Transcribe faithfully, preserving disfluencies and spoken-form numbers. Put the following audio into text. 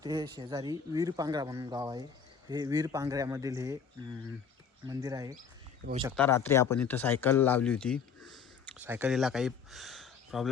ते शेजारी वीर पांगरा म्हणून गाव आहे. हे वीर पांगऱ्यामधील हे अं, मंदिर आहे. हे पाहू शकता, रात्री आपण इथं सायकल लावली होती. सायकलीला काही प्रॉब्लेम.